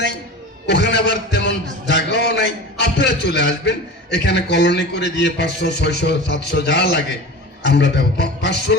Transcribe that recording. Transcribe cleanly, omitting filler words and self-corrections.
নাই, ওখানে আবার তেমন জায়গাও নাই। আপনারা চলে আসবেন, এখানে কলোনি করে দিয়ে 500, 600, 700 যা লাগে আমরা 500।